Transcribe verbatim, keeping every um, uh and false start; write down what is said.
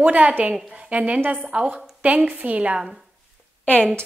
Oder denkt. Er nennt das auch Denkfehler.